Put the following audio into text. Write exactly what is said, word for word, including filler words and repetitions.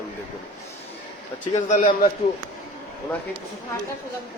দেখুন। ঠিক আছে, তাহলে আমরা একটু ওনাকে কিছু।